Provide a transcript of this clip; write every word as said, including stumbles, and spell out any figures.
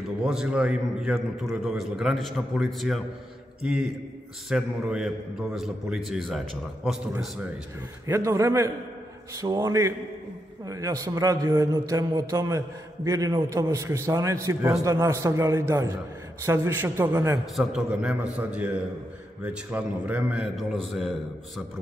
Dovozila i jednu turu je dovezla granična policija i sedmoro je dovezla policija iz Zaječara. Ostalo je sve iz Pirota. Jedno vreme su oni, ja sam radio jednu temu o tome, bili na autobuskoj stanici, pa onda nastavljali dalje. Da. Sad više toga nema. Sad toga nema, sad je već hladno vreme, dolaze sa